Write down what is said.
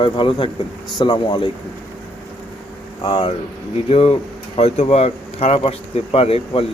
সবাই ভালো থাকবেন। আসসালামু আলাইকুম। আর ভিডিও হয়তোবা খারাপ আসতে পারে কোয়ালিটি।